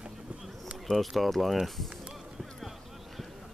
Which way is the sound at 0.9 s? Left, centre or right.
Centre.